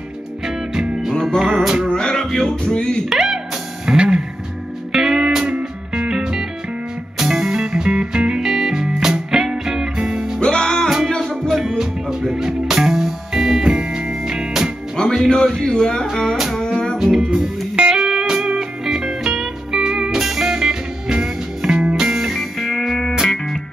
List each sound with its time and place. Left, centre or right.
1.1 s music: centre
1.5 s music: centre
1.9 s music: centre
3.1 s music: centre
5.4 s music: right
10.4 s music: left
11.8 s music: centre
15.2 s music: centre
17.0 s music: centre
21.9 s music: centre
22.3 s music: centre